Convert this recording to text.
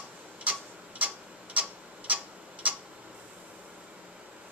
(no speech)